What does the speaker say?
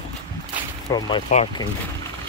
From my parking.